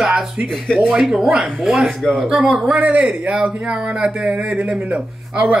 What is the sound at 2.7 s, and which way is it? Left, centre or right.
Speech, right.